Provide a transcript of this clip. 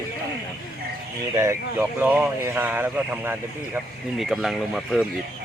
มีแต่หยอกล้อเฮฮาแล้วก็ทำงานเต็มที่ครับ นี่มีกำลังลงมาเพิ่มอีก